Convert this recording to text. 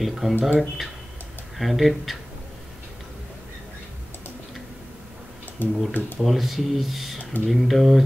Click on that, add it. Go to policies, Windows.